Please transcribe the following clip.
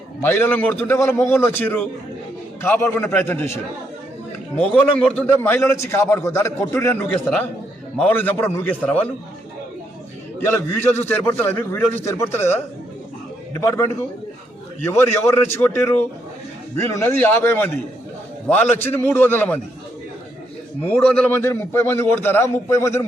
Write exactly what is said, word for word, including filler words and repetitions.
మహిళలను కొడుతుంటే వాళ్ళ మొగోళ్ళు వచ్చిర్రు, కాపాడుకునే ప్రయత్నం చేసారు. మొగోళ్ళని కొడుతుంటే మహిళలు వచ్చి కాపాడుకో, దాన్ని కొట్టుని నూకేస్తారా? మా వాళ్ళు చంపడం నూకేస్తారా వాళ్ళు? ఇలా వీడియో చూస్తే ఏర్పడతలేదా మీకు? వీడియో చూస్తే ఏర్పడతలేదా డిపార్ట్మెంట్కు? ఎవరు ఎవరు రెచ్చగొట్టారు? వీళ్ళు ఉన్నది యాభై మంది, వాళ్ళు వచ్చింది మూడు వందల మంది. మూడు వందల మందిని ముప్పై మంది కొడతారా? ముప్పై మందిని.